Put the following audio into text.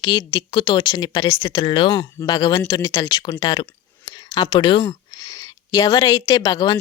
దిక్కుతోచని పరిస్థితుల్లో భగవంతుణ్ణి తలుచుకుంటారు. అప్పుడు ఎవరైతే భగవంతుని